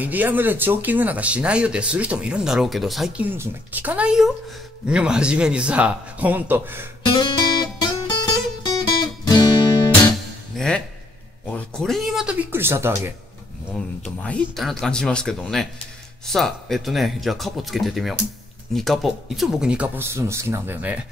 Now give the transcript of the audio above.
ミディアムでチョーキングなんかしないよってする人もいるんだろうけど、最近そんな聞かないよ。真面目にさ、ほんと。ね。俺、これにまたびっくりしちゃったわけ。ほんと、参ったなって感じしますけどね。さあ、じゃあカポつけてってみよう。2カポ。いつも僕2カポするの好きなんだよね。